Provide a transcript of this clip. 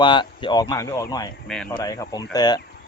ว่าสิออกมากหรือออกน้อย แม่น เท่าใดครับผมแต่